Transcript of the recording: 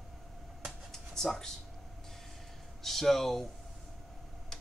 It sucks. So.